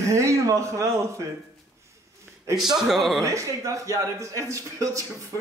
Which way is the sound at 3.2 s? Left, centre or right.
Right.